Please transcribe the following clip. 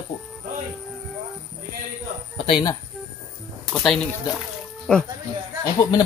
Po. Patay na. Patay ng isda. Ah. Ayun po.